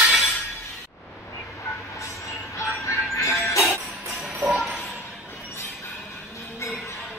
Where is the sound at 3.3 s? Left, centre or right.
Left.